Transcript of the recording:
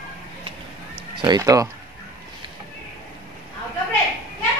So ito.